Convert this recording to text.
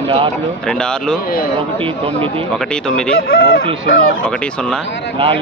6 2 6 19 19 10 10. 4.